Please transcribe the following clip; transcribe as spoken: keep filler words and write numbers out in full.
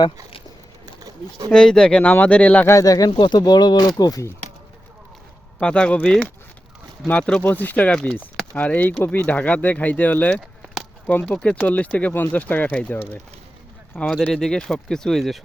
এই দেখেন আমাদের এলাকায় দেখেন কত বড় বড় কপি, পাতাকপি মাত্র পঁচিশ টাকা পিস। আর এই কপি ঢাকাতে খাইতে হলে কমপক্ষে চল্লিশ থেকে পঞ্চাশ টাকা খাইতে হবে। আমাদের এদিকে সব কিছু এই যে।